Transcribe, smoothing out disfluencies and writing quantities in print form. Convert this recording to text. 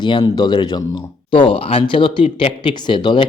দলের জন্য। তো আনচেলত্তির ট্যাকটিক্সে দলে